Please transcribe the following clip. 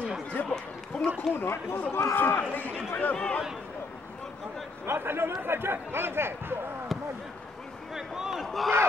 Yeah, but from the corner, it was a 1-2 play in further. Malachi.